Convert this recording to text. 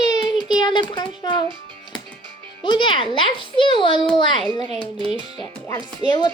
Які я не пройшов. Ну ні, не всі онлайн рівні ще. Я всі.